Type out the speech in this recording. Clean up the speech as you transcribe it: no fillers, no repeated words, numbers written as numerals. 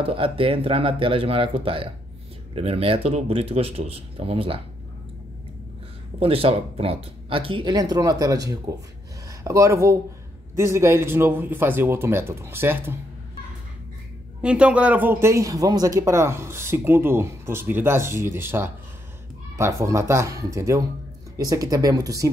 Até entrar na tela de maracutaia. Primeiro método, bonito e gostoso. Então vamos lá. Vou deixar pronto. Aqui ele entrou na tela de recovery. Agora eu vou desligar ele de novo e fazer o outro método, certo? Então, galera, voltei. Vamos aqui para a segunda possibilidade de deixar para formatar, entendeu? Esse aqui também é muito simples.